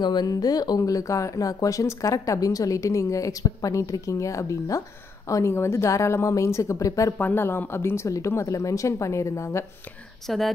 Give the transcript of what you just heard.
வந்து உங்களுக்கு நான் கொஷின்ஸ் கரெக்ட் அப்படின்னு சொல்லிட்டு நீங்கள் எக்ஸ்பெக்ட் பண்ணிகிட்ருக்கீங்க அப்படின்னா நீங்கள் வந்து தாராளமாக மெயின்ஸுக்கு ப்ரிப்பேர் பண்ணலாம் அப்படின்னு சொல்லிட்டும் அதில் மென்ஷன் பண்ணியிருந்தாங்க. So that.